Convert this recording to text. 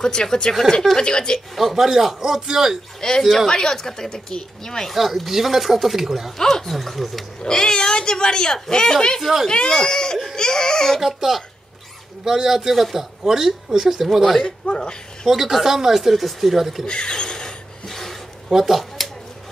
こちらこちらこっちこっちこっち。あ、バリア。お、強い。じゃあバリアを使った時2枚。あ、自分が使った時これ。うん、そうそうそう。やめてバリア。強い強い強い。強かった。バリア強かった。終わり？もしかしてもうない。宝玉3枚捨てるとスティールはできる。終わった。